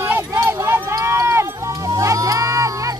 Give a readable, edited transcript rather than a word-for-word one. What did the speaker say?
Jedziemy, jedziemy! Jedziemy!